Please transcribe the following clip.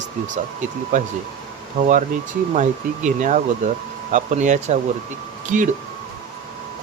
दिवसात घेतली पाहिजे. फवारणीची माहिती घेण्या अगोदर आपण याच्यावरती कीड.